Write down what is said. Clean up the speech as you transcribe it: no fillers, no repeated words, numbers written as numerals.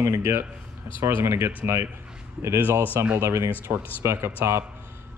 I'm gonna get, as far as I'm gonna get tonight. It is all assembled, everything is torqued to spec up top.